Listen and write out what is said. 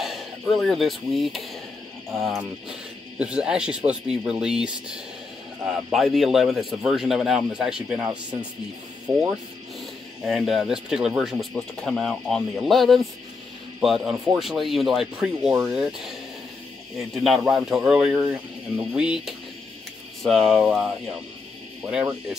Earlier this week, this was actually supposed to be released by the 11th. It's a version of an album that's actually been out since the 4th. And this particular version was supposed to come out on the 11th. But unfortunately, even though I pre-ordered it, it did not arrive until earlier in the week. So, you know, whatever. It's